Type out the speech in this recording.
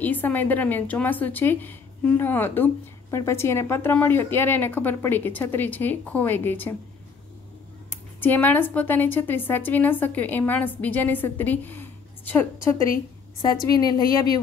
એ સમય દરમિયાન ચોમાસું છે ન હતું, પણ પછી એને પત્ર મળ્યો ત્યારે એને ખબર પડી કે છત્રી છે એ ખોવાઈ ગઈ છે. જે માણસ પોતાની છત્રી સાચવી ન શક્યો એ માણસ બીજાની છત્રી સાચવીને લઈ આવ્યું.